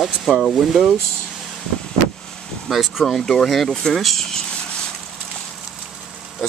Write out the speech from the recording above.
Power windows. Nice chrome door handle finish.